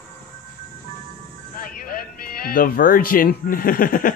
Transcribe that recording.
The Virgin.